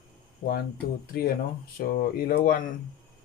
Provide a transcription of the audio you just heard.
1, 2, 3, ano. So, ilaw 1.